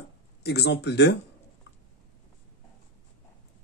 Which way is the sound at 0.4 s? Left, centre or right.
Left.